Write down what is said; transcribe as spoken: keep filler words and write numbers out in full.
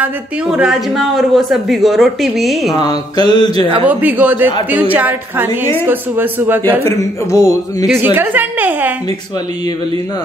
देती हूँ, राजमा और वो सब भिगो, रोटी भी। हाँ कल जो है अब वो भिगो देती हूँ, चाट खानी है इसको सुबह सुबह कल, या फिर वो क्योंकि कल संडे है, मिक्स वाली ये वाली ना।